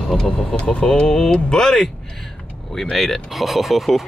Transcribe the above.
Oh, buddy, we made it. Oh.